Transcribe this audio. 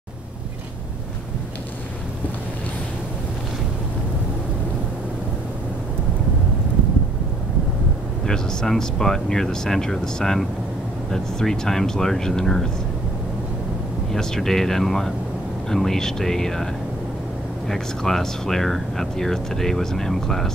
There's a sunspot near the center of the sun that's 3 times larger than Earth. Yesterday it unleashed a X-class flare at the Earth. Today was an M-class.